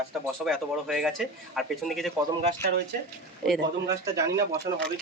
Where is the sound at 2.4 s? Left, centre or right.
Right.